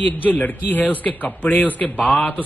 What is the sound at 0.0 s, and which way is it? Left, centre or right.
A man's voice, left.